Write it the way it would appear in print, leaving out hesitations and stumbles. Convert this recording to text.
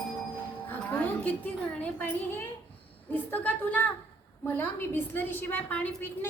अगं, किती घाणे पाणी हे दिसतं का तुला? मला मी बिसलरी शिवाय पाणी पित नाही.